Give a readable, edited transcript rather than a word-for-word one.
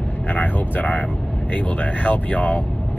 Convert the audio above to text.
And I hope that I'm able to help y'all.